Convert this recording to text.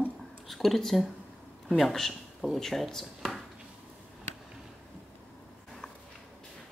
С курицей мягче получается.